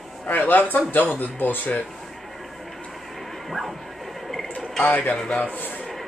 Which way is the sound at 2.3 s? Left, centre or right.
Centre.